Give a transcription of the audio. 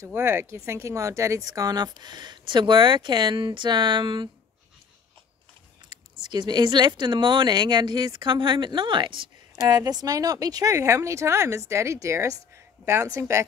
To work. You're thinking, well, Daddy's gone off to work and, excuse me, he's left in the morning and he's come home at night. This may not be true. How many times is Daddy Dearest bouncing back